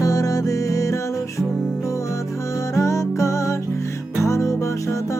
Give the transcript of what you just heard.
তারাদের আলো শূন্য আধার আকাশ, ভালোবাসা।